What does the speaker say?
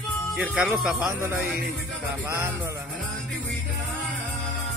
Y el Carlos zafándola ahí, zafándola.